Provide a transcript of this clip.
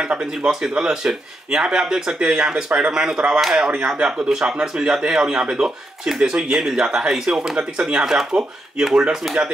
का pencil box के colour. यहाँ पे आप देख सकते हैं यहाँ पे स्पाइडरमैन उतरा हुआ है और यहाँ पे आपको दो शार्पनर्स मिल जाते हैं और यहाँ पे दो छिलते सो ये मिल जाता है। इसे ओपन करते के साथ यहाँ पे आपको ये होल्डर्स मिल जाते।